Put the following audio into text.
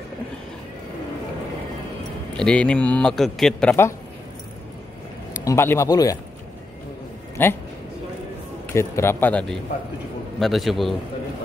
Jadi ini mau ke gate berapa? 450 ya? Gate berapa tadi? 470. 470.